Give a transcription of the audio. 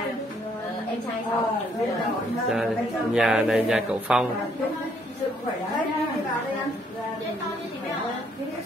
Em trai cháu. Nhà này nhà cậu Phong.